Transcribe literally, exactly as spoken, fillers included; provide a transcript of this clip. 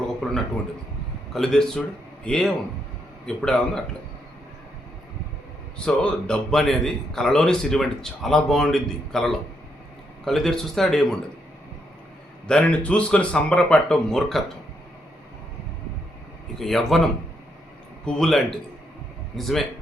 కుప్పలు ఉన్నట్టు ఉంటుంది. కళ్ళు తెరిచి చూడు, ఏముంది, ఎప్పుడు ఉందో అట్లే. సో డబ్బు అనేది కలలోని సిరివంటి, చాలా బాగుండిద్ది కలలో. కళ్ళు తెరిచి చూస్తే ఆడేముండదు. దానిని చూసుకొని సంబరపడటం మూర్ఖత్వం. ఇక యవ్వనం పువ్వు లాంటిది, నిజమే.